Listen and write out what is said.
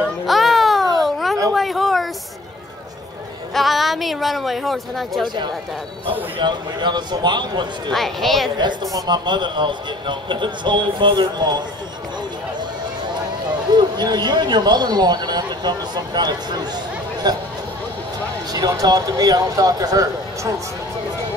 Oh, runaway horse. I mean runaway horse. I'm not joking about that. Oh, we got us a wild one still. My hand hurts. That's the one my mother-in-law's getting on. That's old mother-in-law. You know, you and your mother-in-law are gonna have to come to some kind of truce. She don't talk to me, I don't talk to her. Truce.